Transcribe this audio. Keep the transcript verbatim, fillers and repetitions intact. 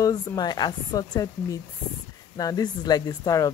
My assorted meats. Now this is like the star of